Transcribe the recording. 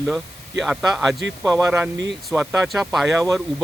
की आता अजित पवारांनी स्वतःच्या पायावर उभं.